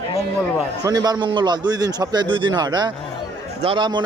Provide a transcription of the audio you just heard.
মঙ্গলবার। শনিবার মঙ্গলবার, দুই দিন, সপ্তাহে দুই দিন হাট। হ্যাঁ, যারা মনে